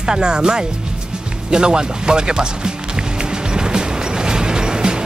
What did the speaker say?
Está nada mal. Ya no aguanto. Voy a ver qué pasa.